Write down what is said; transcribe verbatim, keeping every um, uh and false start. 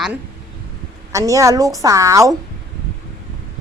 น อันเนี้ยลูกสาว